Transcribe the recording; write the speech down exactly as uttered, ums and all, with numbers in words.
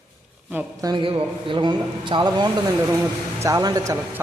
మొత్తానికి ఇలా చాలా బాగుంటుందండి రూమ్, చాలా అంటే చాలా.